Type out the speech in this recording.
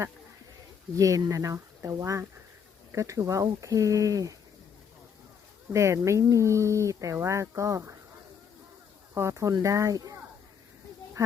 เย็นนะเนาะแต่ว่า ก็ถือว่าโอเค แดดไม่มีแต่ว่าก็ พอทนได้